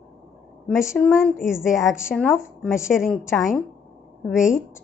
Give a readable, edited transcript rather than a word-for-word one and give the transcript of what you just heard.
Measurement is the action of measuring time, weight,